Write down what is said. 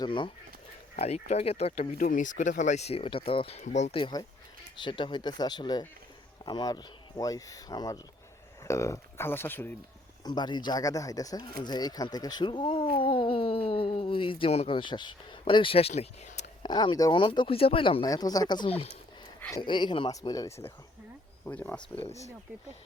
জন্য। আর একটু আগে তো একটা ভিডিও মিস করে ফেলাইছি, ওইটা তো বলতেই হয়। সেটা হইতেছে আসলে আমার ওয়াইফ আমার খালা শাশুড়ির বাড়ির জায়গা দেখাইতেছে যে এইখান থেকে শুরু, যে মনে করেন শেষ, মানে শেষ নেই। আমি তো অনন্ত খুঁজে পাইলাম না এত জায়গা জমি। এইখানে মাছ মরে রয়েছে দেখো, ওই যে মাছ মরে রয়েছে।